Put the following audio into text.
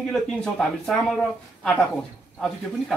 Kilo 300 त हामीले चामल र आटा पाउँथ्यौँ, आज त्यो पनि।